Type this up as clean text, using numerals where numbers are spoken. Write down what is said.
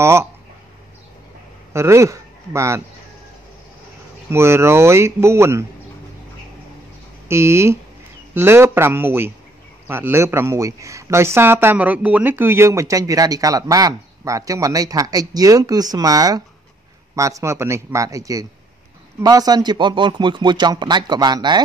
កឫសបាទ104 e លើ6បាទលើ6ដោយសារតែ104នេះគឺយើងបញ្ចេញពីរ៉ាឌីកាល់អត់បានបាទអញ្ចឹងបានន័យថា x យើងគឺស្មើបាទស្មើប៉ុណ្នេះបាទ x យើងបើសិនជាបងប្អូនក្មួយៗចង់ផ្ដាច់ក៏បានដែរ។